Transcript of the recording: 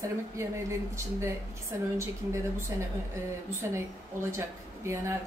Seramik Bienal'in içinde 2 sene öncekinde de bu sene olacak Bienal'de.